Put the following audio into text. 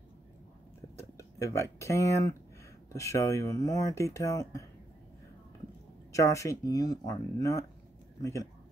If I can, to show you in more detail. Joshy, you are not making